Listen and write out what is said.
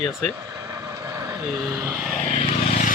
আছে। এই।